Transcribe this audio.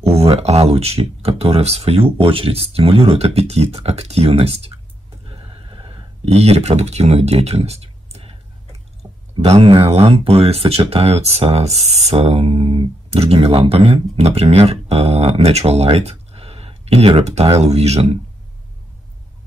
УВА лучи, которые в свою очередь стимулируют аппетит, активность и репродуктивную деятельность. Данные лампы сочетаются с другими лампами, например, Natural Light или Reptile Vision.